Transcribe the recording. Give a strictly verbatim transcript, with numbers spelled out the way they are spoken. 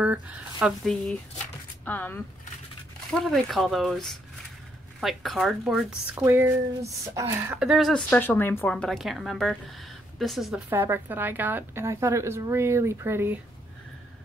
Of the, um, what do they call those? Like cardboard squares? Uh, there's a special name for them, but I can't remember. This is the fabric that I got, and I thought it was really pretty.